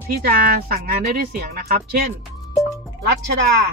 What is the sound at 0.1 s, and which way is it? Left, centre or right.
Speech, right.